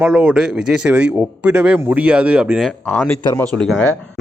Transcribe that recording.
கமலோடு விஜய் சேதுபதி ஒப்பிடவே முடியாது அப்படின்னு ஆணித்தரமாக சொல்லியிருக்காங்க.